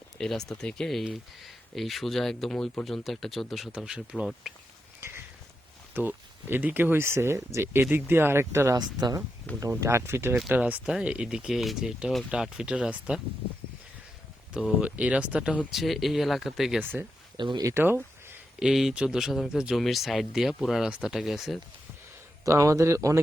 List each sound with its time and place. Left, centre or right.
0.2 s speech: centre
4.9 s a sound: right
5.9 s speech: right
8.7 s speech: right
9.6 s speech: right
10.5 s speech: centre
14.5 s speech: centre
15.7 s speech: centre
17.3 s speech: right
17.7 s a sound: right
18.6 s speech: centre
22.4 s speech: right